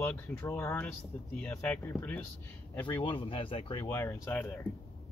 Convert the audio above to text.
Lug controller harness that the factory produced, every one of them has that gray wire inside of there.